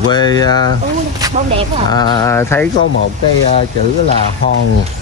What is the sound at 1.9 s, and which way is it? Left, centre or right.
Speech, centre.